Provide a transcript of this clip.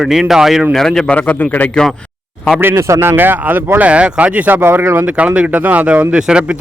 நீண்ட ஆயுளும் நிறைஞ்ச பரக்கத்தும் கிடைக்கும் அப்படின்னு சொன்னாங்க. அதுபோல் ஹாஜி சாப் அவர்கள் வந்து கலந்துக்கிட்டதும் அதை வந்து சிறப்பித்து.